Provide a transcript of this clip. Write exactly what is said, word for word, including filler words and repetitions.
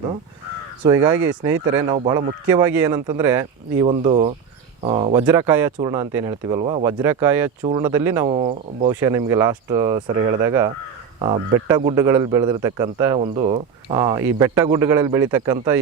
So ಹೀಗಾಗಿ ಸ್ನೇಹಿತರೆ, ನಾವು ಬಹಳ ಮುಖ್ಯವಾಗಿ ಏನಂತಂದರೆ ಈ ಒಂದು ಆ, ವಜ್ರಕಾಯ ಚೂರ್ಣ ಅಂತ ಏನು ಹೇಳ್ತೀವಲ್ವ, ವಜ್ರಕಾಯ ಚೂರ್ಣದಲ್ಲಿ ನಾವು ಬಹುಶಃ ನಿಮಗೆ ಲಾಸ್ಟ್ ಸರಿ ಹೇಳಿದಾಗ ಆ, ಬೆಟ್ಟ ಗುಡ್ಡಗಳಲ್ಲಿ ಬೆಳೆದಿರ್ತಕ್ಕಂಥ ಒಂದು ಆ, ಈ ಬೆಟ್ಟ ಗುಡ್ಡಗಳಲ್ಲಿ ಬೆಳೀತಕ್ಕಂಥ.